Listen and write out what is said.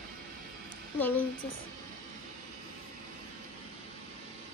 يعني.